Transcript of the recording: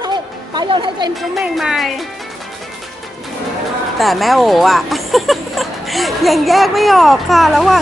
ไปโยนให้เจมจุ๊มเม่งใหม่ แต่แม่โออะ ยังแยกไม่ออกค่ะระหว่าง